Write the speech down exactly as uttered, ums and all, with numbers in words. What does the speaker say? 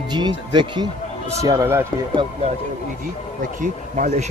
D ذكي، السيارة light بها light LED ذكي مع.